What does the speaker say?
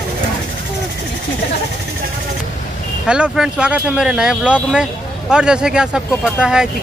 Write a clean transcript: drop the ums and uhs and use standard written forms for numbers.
Hello friends, स्वागत है मेरे नए व्लॉग में। और जैसे कि आप सबको पता है कि